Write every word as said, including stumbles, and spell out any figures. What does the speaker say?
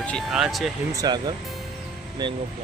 પછી આ છે હિમસાગર મેંગો.